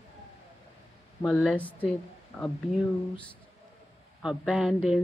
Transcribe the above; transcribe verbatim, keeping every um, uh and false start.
Molested, abused, abandoned.